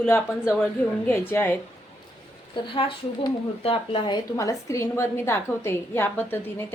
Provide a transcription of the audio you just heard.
फुलं आपण जवळ घेऊन घ्यायची आहेत. तर हा शुभ मुहूर्त आपला आहे. तुम्हाला स्क्रीनवर मी दाखवते या पद्धतीने.